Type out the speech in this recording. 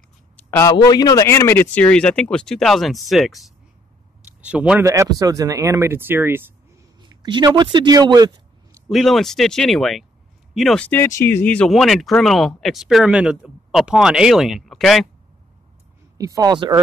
Well, you know, the animated series, I think, was 2006. So one of the episodes in the animated series. Because, you know, what's the deal with Lilo and Stitch anyway? You know, Stitch, he's a wanted criminal experimented upon alien, okay? He falls to Earth.